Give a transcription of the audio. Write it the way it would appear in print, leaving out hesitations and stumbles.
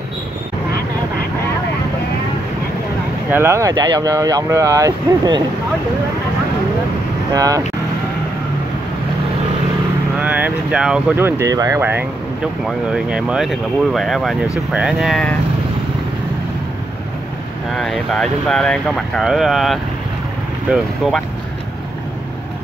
Gà lớn rồi chạy vòng vòng vòng được rồi. Em xin chào cô chú anh chị và các bạn. Chúc mọi người ngày mới thật là vui vẻ và nhiều sức khỏe nha. Hiện tại chúng ta đang có mặt ở đường Cô Bắc.